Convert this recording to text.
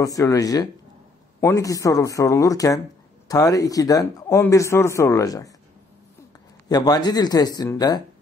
Sosyoloji 12 soru sorulurken tarih 2'den 11 soru sorulacak. Yabancı dil testinde